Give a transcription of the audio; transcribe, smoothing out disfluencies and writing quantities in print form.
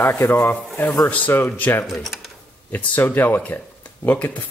Back it off ever so gently. It's so delicate. Look at the